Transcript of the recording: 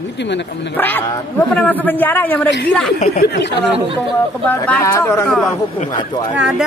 Ini gimana kamu menanggapi? Pret, gue pernah masuk penjara yang udah gila. Kalau hukum kebal bacok. Ada orang kebal hukum ngaco aja. Nggak ada.